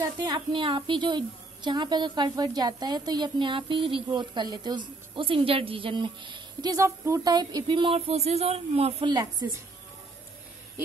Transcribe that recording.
जाते हैं अपने आप ही, जो जहाँ पे अगर कट what जाता है तो ये अपने आप ही रिग्रोथ कर लेते हैं उस इंजर्ड रीजन में। It is of two type, epimorphosis और मॉर्फोलैक्सिस।